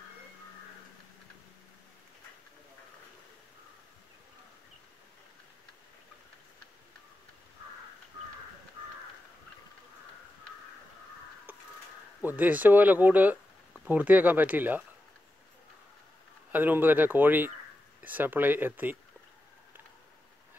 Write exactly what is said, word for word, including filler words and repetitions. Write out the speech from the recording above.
ഉദ്ദേശിച്ച പോലെ കൂട് പൂർത്തിയാക്കാൻ പറ്റിയില്ല. അതിനുമുമ്പ് തന്നെ കോഴി സപ്ലൈ എത്തി.